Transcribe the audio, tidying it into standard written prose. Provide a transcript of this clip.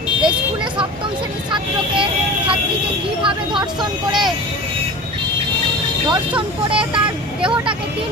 যে স্কুলে সপ্তম শ্রেণীর ছাত্রীকে কিভাবে ধর্ষণ করে তার দেহটাকে তিন